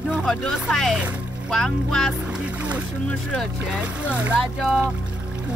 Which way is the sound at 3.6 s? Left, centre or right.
Centre.